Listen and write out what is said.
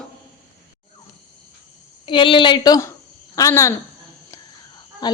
ಎಲ್ಲಿ ಲೈಟು? ಹಾಂ, ನಾನು.